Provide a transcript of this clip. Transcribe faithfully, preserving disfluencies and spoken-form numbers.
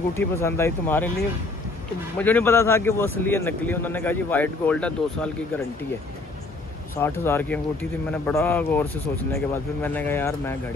अंगूठी पसंद आई तुम्हारे लिए। तो मुझे नहीं पता था कि वो असली है नकली। उन्होंने कहा जी वाइट गोल्ड है, दो साल की गारंटी है। साठ हज़ार की अंगूठी थी। मैंने बड़ा गौर से सोचने के बाद फिर मैंने कहा यार मैं घड़ी।